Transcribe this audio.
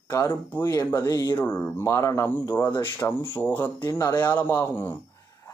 கருப்பு என்பது இருள், மரணம், துரதிருஷ்டம், சோகத்தின் அடையாளமாகும்.